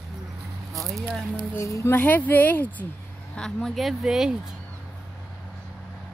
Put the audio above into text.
Olha a manga aí. Mas é verde. A manga é verde.